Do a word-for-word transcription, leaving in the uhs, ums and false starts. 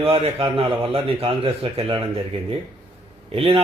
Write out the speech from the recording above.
అనివార్య కారణాల వల్ల నేను కాంగ్రెస్లోకి వెళ్ళడం జరిగింది. వెళ్ళిన.